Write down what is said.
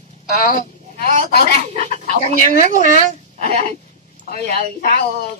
Ờ. Cằn nhằn hả cô hả? Bây giờ sao?